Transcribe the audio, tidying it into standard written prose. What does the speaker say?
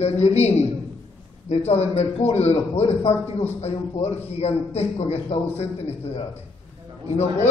Angelini, detrás del Mercurio, de los poderes fácticos, hay un poder gigantesco que está ausente en este debate. Y no